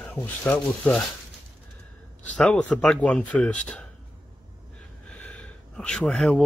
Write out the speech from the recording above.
We'll start with the bug one first. Not sure how well